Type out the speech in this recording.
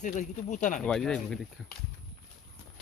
কিন্তু বুতা না। বাইরে যাইব দেখা।